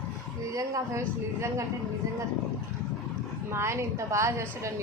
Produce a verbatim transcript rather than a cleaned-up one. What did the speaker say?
నిజంగా ఫ్రెండ్స్, నిజంగా అంటే నిజంగా మా ఆయన ఇంత బాగా చేస్తాడని.